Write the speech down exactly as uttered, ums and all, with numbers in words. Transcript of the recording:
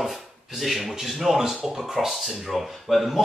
Position, which is known as upper crossed syndrome, where the